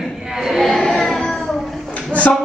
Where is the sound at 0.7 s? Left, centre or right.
Centre.